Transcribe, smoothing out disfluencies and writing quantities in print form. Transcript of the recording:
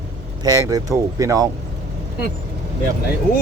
แพงหรือถูกพี่น้อง แบบไหน โอ้